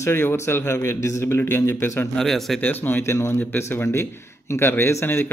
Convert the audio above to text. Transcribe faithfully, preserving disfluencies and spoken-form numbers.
Yourself have a disability అని చెప్పేసి అంటున్నారు. ఎస్ అయితే ఎస్, నో అయితే నో అని చెప్పేసి ఇవ్వండి. ఇంకా రేస్ అనేది.